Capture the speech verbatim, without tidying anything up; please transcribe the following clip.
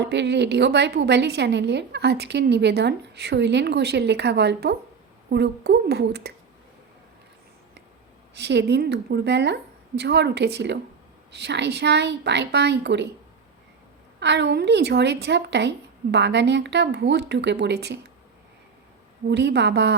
গল্পের radio by পুবালি চ্যানেলের আজকের নিবেদন শৈলেন ঘোষের লেখা গল্প উড়ুক্কু ভূত। সেদিন দুপুরবেলা ঝড় উঠেছিল সাঁই সাঁই পাই পাই করে, আর অমনি ঝড়ের ঝাপটায় বাগানে একটা ভূত ঢুকে পড়েছে। উরি বাবা!